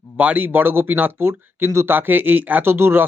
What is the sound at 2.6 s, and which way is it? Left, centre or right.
Speech, right.